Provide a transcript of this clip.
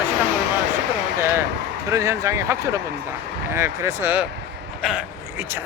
시장 물만 시끄러운데 그런 현상이 확 줄어봅니다. 예, 그래서 이 차.